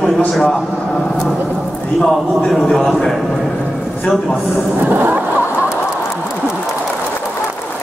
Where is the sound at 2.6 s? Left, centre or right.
Centre.